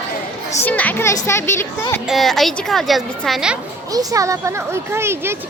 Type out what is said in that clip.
Şimdi arkadaşlar birlikte ayıcık alacağız bir tane. İnşallah bana uyku ayıcığı.